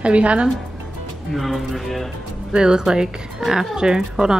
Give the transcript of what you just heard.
Have you had them? No, not yet. They look like after. Hold on.